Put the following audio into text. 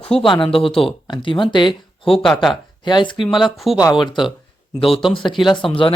खूप आनंद होतो आणि ती म्हणते, हो काका, हे आईस्क्रीम मला खूप आवडतं. गौतम सखीला समजावण्या.